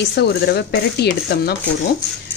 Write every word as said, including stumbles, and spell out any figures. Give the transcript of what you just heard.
ஒரு தடவை பெரட்டி எடுத்தோம்னா போதும்.